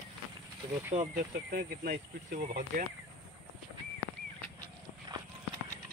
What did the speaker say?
तो दोस्तों आप देख सकते हैं कितना स्पीड से वो भाग गया।